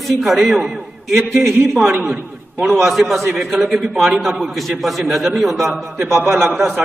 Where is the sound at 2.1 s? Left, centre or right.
Right.